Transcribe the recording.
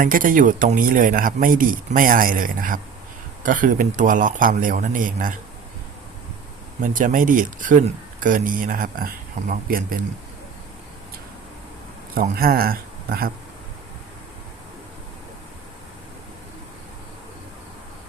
มันก็จะอยู่ตรงนี้เลยนะครับ ไม่ดีดไม่อะไรเลยนะครับ ก็คือเป็นตัวล็อกความเร็วนั่นเองนะ มันจะไม่ดีดขึ้นเกินนี้นะครับ อ่ะ ผมลองเปลี่ยนเป็น 25 นะครับ